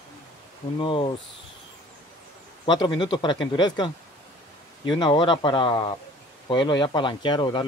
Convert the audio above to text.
Unos 4 minutos para que endurezca y una hora para poderlo ya palanquear o darle.